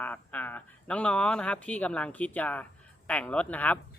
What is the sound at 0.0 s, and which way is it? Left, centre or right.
Speech, centre.